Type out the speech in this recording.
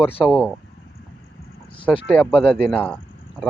ವರ್ಷವೂ ಷಷ್ಠಿ ಹಬ್ಬದ ದಿನ.